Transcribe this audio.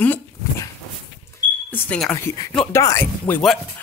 This thing out here. You know, die. Wait, what?